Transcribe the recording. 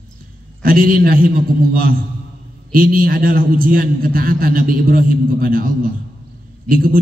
Hadirin rahimakumullah, ini adalah ujian ketaatan Nabi Ibrahim kepada Allah. Di